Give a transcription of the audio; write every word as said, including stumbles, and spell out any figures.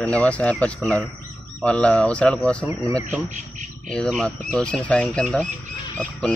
నివాసం ఏర్పరచుకున్నారు. వాళ్ళ అవసరాల కోసం నిమిత్తం ఏదో మాకు తోచిన సాయం కింద ఒక కొన్ని.